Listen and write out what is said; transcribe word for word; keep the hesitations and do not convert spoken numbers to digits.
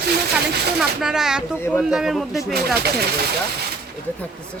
সুন্দর কালেকশন আপনারা এত কম দামের মধ্যে পেয়ে যাচ্ছেন। এটা এটা থাকতেছে।